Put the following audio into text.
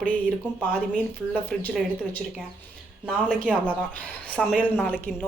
அப்படியே இருக்கும். பாதி மீன் ஃபுல்லாக ஃப்ரிட்ஜில் எடுத்து வச்சுருக்கேன். நாளைக்கு அவ்வளோதான் சமையல். நாளைக்கு இன்னும்.